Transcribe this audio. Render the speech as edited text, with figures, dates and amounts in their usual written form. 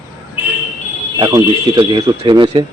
এখন বৃষ্টিটা যেহেতু থেমেছে।